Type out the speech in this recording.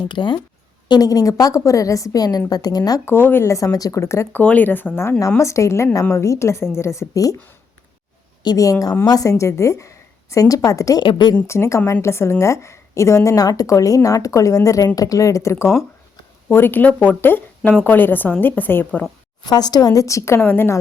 நினைக்கிறேன். இன்றைக்கி நீங்கள் பார்க்க போகிற ரெசிபி என்னென்னு பார்த்தீங்கன்னா, கோவிலில் சமைச்சு கொடுக்குற கோழி ரசம் தான். நம்ம ஸ்டைலில் நம்ம வீட்டில் செஞ்ச ரெசிபி இது. எங்கள் அம்மா செஞ்சது. செஞ்சு பார்த்துட்டு எப்படி இருந்துச்சுன்னு கமெண்ட்டில் சொல்லுங்கள். இது வந்து நாட்டுக்கோழி. நாட்டுக்கோழி வந்து 2.5 கிலோ எடுத்திருக்கோம். 1 கிலோ போட்டு நம்ம கோழி ரசம் வந்து இப்போ செய்ய போகிறோம். ஃபஸ்ட்டு வந்து சிக்கனை வந்து நல்லா